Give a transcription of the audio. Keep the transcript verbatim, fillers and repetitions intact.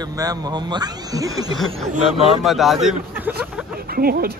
मैं मोहम्मद मैं मोहम्मद आदिम।